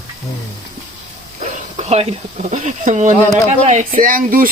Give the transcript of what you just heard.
কয় রকম মনে রাখা যায়? স্যাং।